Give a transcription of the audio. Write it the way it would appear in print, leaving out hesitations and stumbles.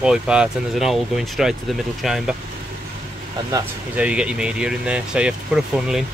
Pipe out, and there's an hole going straight to the middle chamber, and that is how you get your media in there. So you have to put a funnel in.